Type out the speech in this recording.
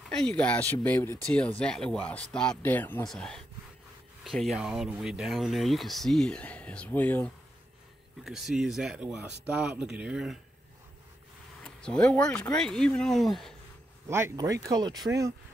And you guys should be able to tell exactly where I stopped at once I carry y'all all the way down there. You can see it as well. You can see exactly where I stopped. Look at there. So it works great even on light gray color trim.